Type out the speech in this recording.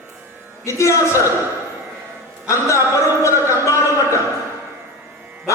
ಇತಿಹಾಸ ಅದು. ಅಂತ ಅಪರೂಪದ ಕಂಬಾಳು ಮಠ.